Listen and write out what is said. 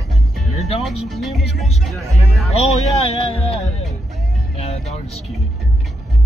Your dog's name was Mosa? Yeah. Oh, yeah. Yeah, that dog's cute.